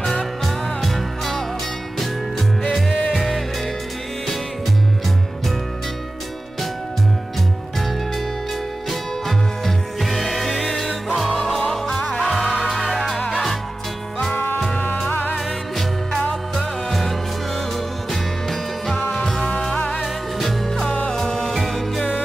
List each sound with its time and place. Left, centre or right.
0.0 s music: centre
3.1 s music: centre
9.7 s music: centre
14.3 s music: left
16.1 s music: left
16.5 s music: centre
19.1 s music: centre